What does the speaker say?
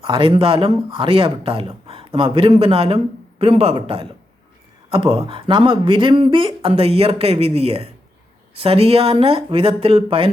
அறிந்தாலும் அறியாவிட்டாலும், நம்ம விரும்பினாலும் விரும்பாவிட்டாலும். அப்போது நாம் விரும்பி அந்த இயற்கை விதியை சரியான விதத்தில்.